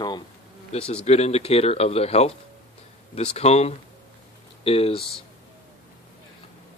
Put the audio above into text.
Comb. This is a good indicator of their health. This comb is